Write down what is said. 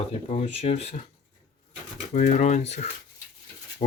Получився по іранцях.